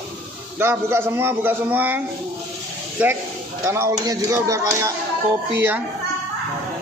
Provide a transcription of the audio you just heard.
Udah buka semua, buka semua. Cek, karena olinya juga udah kayak kopi ya.